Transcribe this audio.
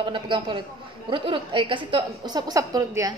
Kena pegang perut. Urut-urut, kasi tu, usap-usap perut dia.